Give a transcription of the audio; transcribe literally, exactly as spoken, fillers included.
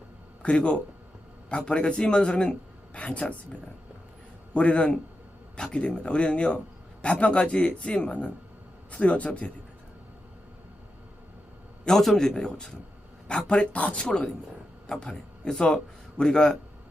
그리고 막판에 쓰임받는 사람은 많지 않습니다. 우리는 바뀌게 됩니다. 우리는요, 막판까지 쓰임받는 사도 요한처럼 돼야 됩니다. 야곱처럼 됩니다. 야곱처럼. 막판에 더 치고 올라가야 됩니다. 막판에. 그래서 우리가.